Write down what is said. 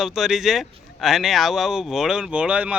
આવતો રીજે અને આવું આવું ભોળો ભોળોમાં.